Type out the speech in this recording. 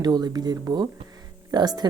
De olabilir bu. Biraz.